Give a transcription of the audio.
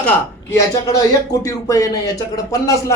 का की याच्याकडे 1 कोटी रुपये नाही, याच्याकडे 50 लाख.